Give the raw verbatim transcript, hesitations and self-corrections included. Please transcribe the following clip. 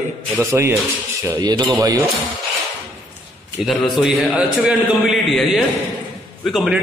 रसोई है। अच्छा ये देखो भाइयों, इधर रसोई है। अच्छा भैया अनकम्प्लीट ही है ये, भी कंप्लीट।